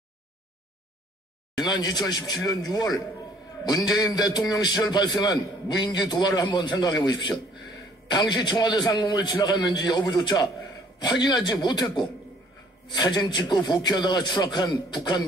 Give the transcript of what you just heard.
지난 2017년 6월 문재인 대통령 시절 발생한 무인기 도발을 한번 생각해 보십시오. 당시 청와대 상공을 지나갔는지 여부조차 확인하지 못했고 사진 찍고 복귀하다가 추락한 북한.